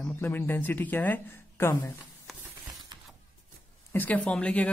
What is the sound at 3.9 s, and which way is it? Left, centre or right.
Speech, left.